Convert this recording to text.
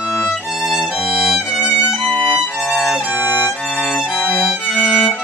(no speech)